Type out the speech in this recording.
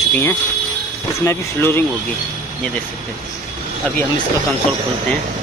चुकी हैं, इसमें भी फ्लोरिंग होगी, ये देख सकते हैं। अभी हम इसका कंसोल खोलते हैं।